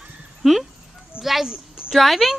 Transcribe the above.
Driving. Driving?